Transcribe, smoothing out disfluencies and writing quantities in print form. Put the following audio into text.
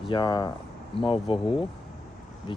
Я мав вагу, в